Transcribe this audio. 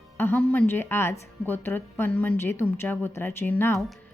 अहम म्हणजे आज, गोत्रोत्पन्न म्हणजे तुमच्या गोत्राचे नाव.